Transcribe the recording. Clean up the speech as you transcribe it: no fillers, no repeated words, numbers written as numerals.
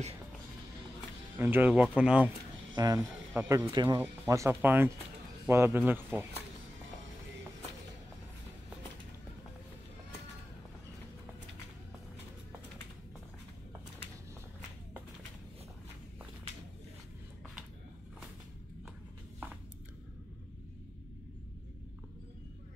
Enjoy the walk for now, and I'll pick the camera once I find what I've been looking for.